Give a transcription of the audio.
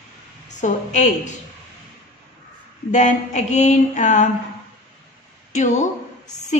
So 8. Then again 2, 6.